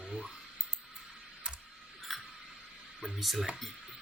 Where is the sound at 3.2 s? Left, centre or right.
Centre.